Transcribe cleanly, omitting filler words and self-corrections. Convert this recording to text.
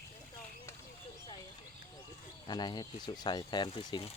อันไหนให้พี่สุใส่แทนพี่สิงห์